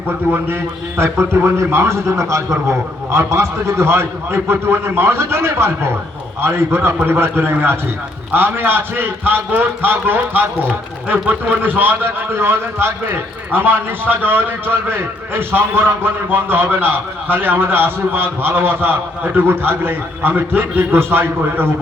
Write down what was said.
প্রতিবন্ধী, তাই প্রতিবন্ধী মানুষের জন্য কাজ করব। আর বাঁচতে যদি হয় এই প্রতিবন্ধী মানুষের জন্যই বাঁচবো। আর এই গোটা পরিবারের জন্য আমি আছি, আমি আছি, থাকবো, থাকবো, থাকবো। এই প্রতিবন্ধী সহায়তা কেন্দ্র যতদিন থাকবে, আমার নিঃশ্বাস যতদিন চলবে, এই সংগঠন কোনদিন বন্ধ হবে না। খালি আমাদের আশীর্বাদ ভালোবাসা এটুকু থাকলেই আমি ঠিক দীর্ঘস্থায়ী করে।